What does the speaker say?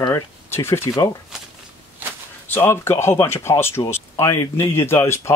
250 volt. So I've got a whole bunch of parts drawers. I needed those parts.